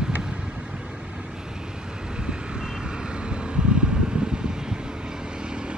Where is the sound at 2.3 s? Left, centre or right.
Right.